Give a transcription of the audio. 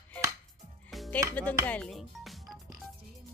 Kahit ba doon galing?